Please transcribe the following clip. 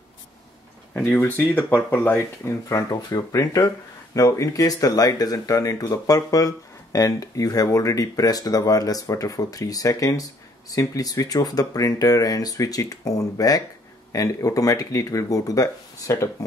And you will see the purple light in front of your printer. Now in case the light doesn't turn into the purple and you have already pressed the wireless button for 3 seconds, simply switch off the printer and switch it on back, and automatically it will go to the setup mode.